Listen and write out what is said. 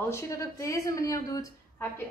Als je dat op deze manier doet, heb je